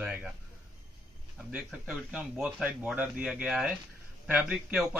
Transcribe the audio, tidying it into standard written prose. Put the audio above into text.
आएगा। अब देख सकते हो इसका both side border दिया गया है। फैब्रिक के ऊपर।